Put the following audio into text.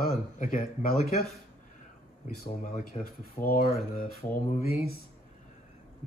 Done. Okay, Malekith. We saw Malekith before in the 4 movies.